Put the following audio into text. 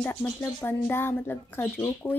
मतलब बंदा, मतलब जो कोई।